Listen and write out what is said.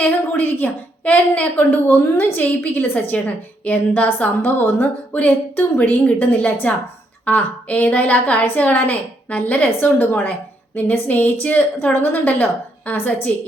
സ്നേഹം കൂടിയിരിക്കുക. എന്നെ കൊണ്ട് ഒന്നും ചെയ്യിപ്പിക്കില്ല സച്ചിയേട്ടൻ. എന്താ സംഭവം ഒന്ന് ഒരു എത്തും പിടിയും കിട്ടുന്നില്ല അച്ഛാ. ആ ഏതായാലും ആ കാഴ്ച കാണാനേ നല്ല രസമുണ്ട് മോളെ. നിന്നെ സ്നേഹിച്ച് തുടങ്ങുന്നുണ്ടല്ലോ ആ സച്ചി.